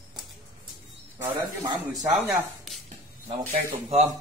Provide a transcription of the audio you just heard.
Rồi đến với mã 16 nha, là một cây tùng thơm.